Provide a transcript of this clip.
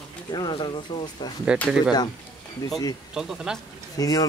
ক্যামেরাটার কত অবস্থা? ব্যাটারি ভালো। দিছি। চলতেছে না? সিনিয়র।